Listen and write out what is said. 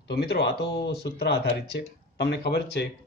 તો મિત્રો, આ તો સૂત્ર આધારિત છે, તમને ખબર જ છે.